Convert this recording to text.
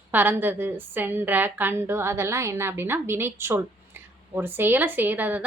பறந்தது, சென்ற, கண்டு, அதெல்லாம் என்ன அப்படின்னா வினைச்சொல். ஒரு செயலை செய்கிறத.